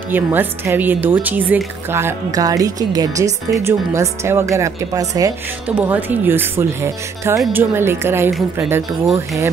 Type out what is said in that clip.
ये मस्ट है। ये दो चीज़ें गाड़ी के गैजेट्स थे जो मस्ट है, अगर आपके पास है तो बहुत ही यूज़फुल है। थर्ड जो मैं लेकर आई हूँ प्रोडक्ट वो है।